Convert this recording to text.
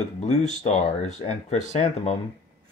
With blue stars and chrysanthemum.